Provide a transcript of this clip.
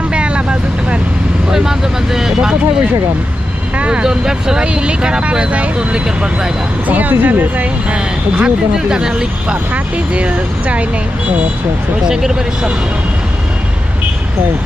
বেলা বাজাতে পারে। ওই মাঝে মাঝে। এটা কোথায় বৈশাখ গান? হ্যাঁ, ওই ব্যবসাটা খুব খারাপ হয়ে যায়, তখন লিকের পর জায়গা। হাতিরঝিলে? হ্যাঁ, হাতিরঝিল জানে লিক পার। হাতিরঝিল যায় নাই। ও আচ্ছা আচ্ছা, বৈশাখের বাড়ির সামনে। তাই।